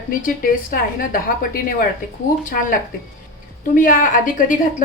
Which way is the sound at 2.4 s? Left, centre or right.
Left.